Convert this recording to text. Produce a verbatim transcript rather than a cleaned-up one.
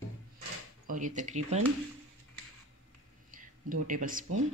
और ये तकरीबन दो टेबलस्पून।